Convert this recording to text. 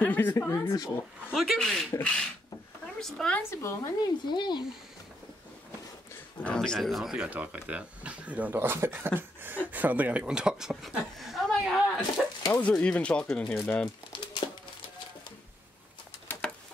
I'm responsible. Look at me. I'm responsible. My name's James. I don't think I talk like that. You don't talk like that. I don't think anyone talks like that. Oh my god. How is there even chocolate in here, Dad?